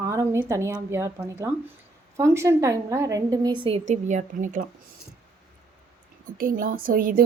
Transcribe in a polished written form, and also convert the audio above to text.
ஆரமே தனியாக வியர் பண்ணிக்கலாம். ஃபங்க்ஷன் டைமில் ரெண்டுமே சேர்த்து வியர் பண்ணிக்கலாம். ஓகேங்களா? ஸோ இது.